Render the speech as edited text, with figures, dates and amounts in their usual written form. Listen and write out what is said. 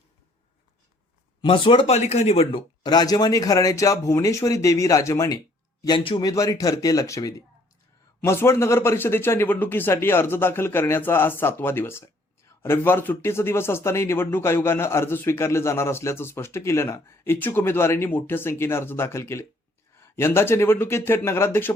म्हसवड पालिका निवडणूक, राजमाने घराण्याच्या भुवनेश्वरी देवी राजमाने यांची उमेदवारी ठरते लक्षवेधी. म्हसवड नगर परिषदेच्या निवडणुकीसाठी अर्ज दाखल करण्याचा आज सातवा दिवस आहे. रविवार सुट्टीचा दिवस असतानाही निवडणूक आयोगानं अर्ज स्वीकारले जाणार असल्याचं स्पष्ट केल्यानं इच्छुक उमेदवारांनी मोठ्या संख्येने अर्ज दाखल केले. यंदाच्या निवडणुकीत थेट नगराध्यक्ष.